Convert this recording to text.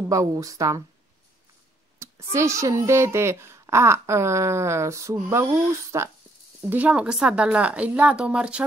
Subaugusta. Se scendete a Subaugusta, diciamo che sta dal il lato marciapiede.